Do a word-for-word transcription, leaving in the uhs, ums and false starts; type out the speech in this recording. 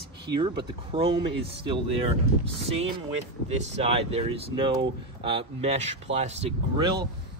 Here, but the chrome is still there. Same with this side. There is no uh, mesh plastic grille.